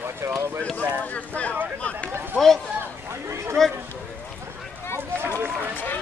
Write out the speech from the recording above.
Watch it all the way to the back. Ball. Strike.